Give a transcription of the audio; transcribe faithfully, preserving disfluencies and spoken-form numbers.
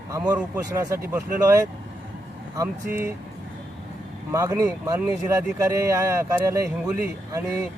अमर उपोषणासाठी बसलेलो आहेत. आमची मागणी माननीय जिल्हाधिकारी आ- कार्यालय हिंगोली आणि.